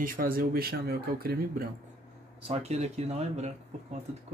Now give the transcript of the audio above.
Gente fazer o bechamel, que é o creme branco. Só que ele aqui não é branco por conta do